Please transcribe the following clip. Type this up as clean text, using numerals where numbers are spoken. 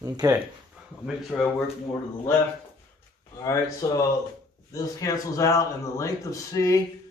Okay, I'll make sure I work more to the left. All right, so this cancels out, and the length of C